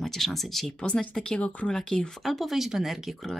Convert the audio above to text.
Macie szansę dzisiaj poznać takiego króla kielichów albo wejść w energię króla.